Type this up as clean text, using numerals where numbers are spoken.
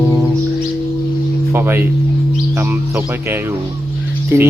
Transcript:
ก็ไป ทำศพให้แกอยู่ ทีนี้